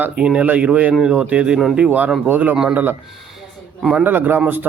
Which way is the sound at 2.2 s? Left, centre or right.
Right.